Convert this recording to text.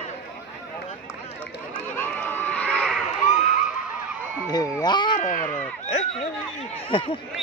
ಯಾರು?